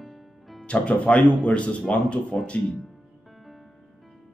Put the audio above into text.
Chapter 5, verses 1 to 14.